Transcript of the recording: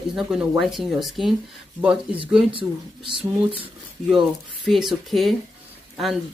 It's not going to whiten your skin, but it's going to smooth your face, okay? And